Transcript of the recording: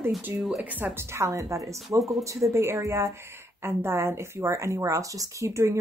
They do accept talent that is local to the Bay Area. And then if you are anywhere else, just keep doing your